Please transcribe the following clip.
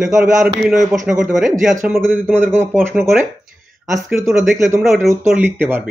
লেখো। আর বিভিন্ন প্রশ্ন করতে পারে জিহাদ সম্পর্কে। যদি তোমাদের কোনো প্রশ্ন করে আজকের উত্তরটা দেখলে তোমরা ওটার উত্তর লিখতে পারবে।